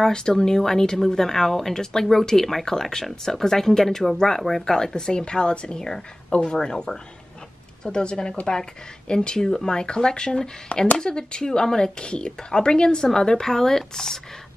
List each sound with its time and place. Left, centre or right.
0.0 s speech: centre